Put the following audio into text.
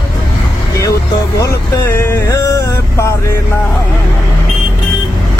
কেউ তো বলতে পারে না।